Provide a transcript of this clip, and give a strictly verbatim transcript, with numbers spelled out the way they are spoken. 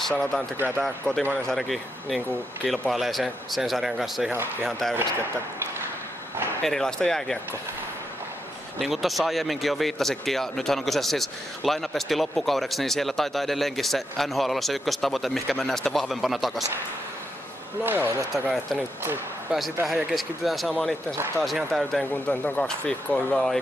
Sanotaan, että kyllä tämä kotimainen sarjakin niin kuin kilpailee sen, sen sarjan kanssa ihan, ihan täydesti, että erilaista jääkiekkoa. Niin kuin tuossa aiemminkin jo viittasikin, ja nythän on kyse siis lainapesti loppukaudeksi, niin siellä taitaa edelleenkin se N H L olla se ykköstavoite, mihinkä mennään sitten vahvempana takaisin. No joo, totta kai, että nyt, nyt pääsi tähän ja keskitytään saamaan itsensä taas ihan täyteen kuntoon, nyt on kaksi viikkoa hyvää.